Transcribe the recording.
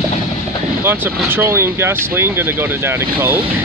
Lots of petroleum gasoline gonna go to Nanticoke.